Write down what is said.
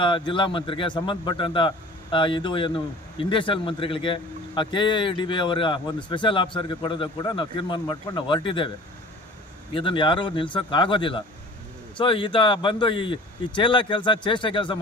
ಜಿಲ್ಲಾ ಮಂತ್ರಿಗೆ, ಸಂಬಂಧಪಟ್ಟಂಥ ಇದು ಏನು ಇಂಡಸ್ಟ್ರಿಯಲ್ ಮಂತ್ರಿಗಳಿಗೆ, ಆ KIADB ಅವರ ಒಂದು ಸ್ಪೆಷಲ್ ಆಫೀಸರ್ಗೆ ಕೊಡೋದು ಕೂಡ ನಾವು ತೀರ್ಮಾನ ಮಾಡ್ಕೊಂಡು ನಾವು ಹೊರಟಿದ್ದೇವೆ. ಇದನ್ನು ಯಾರೂ ನಿಲ್ಸೋಕ್ಕಾಗೋದಿಲ್ಲ. ಸೊ ಈತ ಬಂದು ಈ ಚೇಲ ಕೆಲಸ, ಚೇಷ್ಟೆ ಕೆಲಸ.